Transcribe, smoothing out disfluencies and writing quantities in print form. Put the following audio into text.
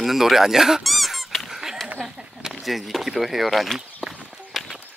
노래 아니야? 이젠 잊기로 해요라니.